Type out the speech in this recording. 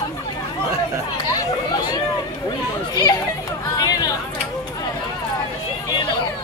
Where are you going to school again?